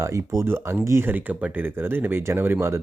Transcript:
இப்போது அங்கீகரிக்கப்பட்டிருக்கிறது. எனவே ஜனவரி மாத